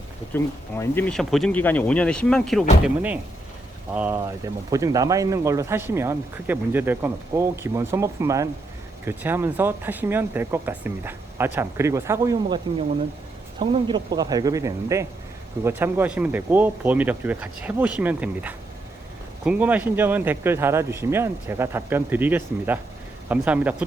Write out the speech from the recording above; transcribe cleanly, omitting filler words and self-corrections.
엔진 미션 보증 기간이 5년에 10만 킬로이기 때문에 이제 뭐 보증 남아있는 걸로 사시면 크게 문제될 건 없고 기본 소모품만 교체하면서 타시면 될 것 같습니다. 아참, 그리고 사고 유무 같은 경우는 성능 기록부가 발급이 되는데 그거 참고하시면 되고 보험 이력 조회 같이 해보시면 됩니다. 궁금하신 점은 댓글 달아주시면 제가 답변 드리겠습니다. 감사합니다.